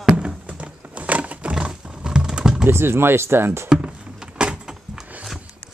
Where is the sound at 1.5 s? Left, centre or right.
Centre.